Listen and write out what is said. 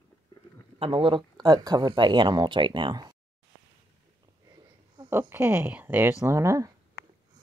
I'm a little covered by animals right now. Okay, there's Luna.